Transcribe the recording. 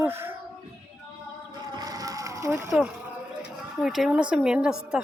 ওই তো ওইটাই মনে হচ্ছে মেন রাস্তা।